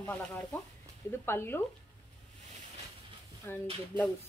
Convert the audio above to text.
ரொம்ப அழகாக இருக்கும். இது பல்லு அண்ட் ப்ளவுஸ்.